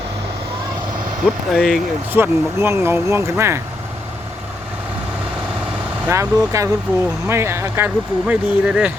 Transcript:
พุดไอ้ส่วนบักม่วงเงาม่วงขึ้นมา ตามดูอาการคุณปู่ไม่อาการคุณปู่ไม่ดีเลยเด้